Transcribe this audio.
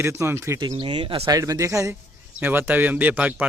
રીતનું એમ ફિટિંગ ને આ સાઈડમાં દેખાય છે, મેં બતાવ્યું એમ બે ભાગ.